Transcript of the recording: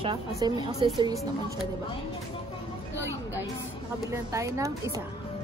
Siya. Kasi may accessories naman siya, diba? So yun guys, nakabili na tayo ng isa.